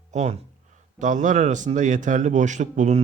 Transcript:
10. Dallar arasında yeterli boşluk bulunmalıdır.